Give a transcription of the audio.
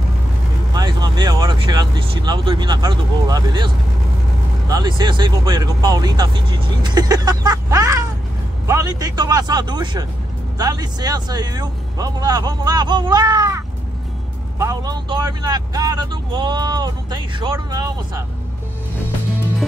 Mais uma meia hora pra chegar no destino lá, vou dormir na cara do gol lá, beleza? Dá licença aí, companheiro, que o Paulinho tá fedidinho. Paulinho tem que tomar sua ducha. Dá licença aí, viu? Vamos lá, vamos lá, vamos lá! Paulão dorme na cara do gol. Não tem choro não, moçada.